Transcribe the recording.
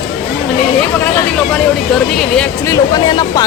आणि हे बघण्यासाठी लोकांनी एवढी गर्दी केली आहे. ॲक्च्युली लोकांनी यांना.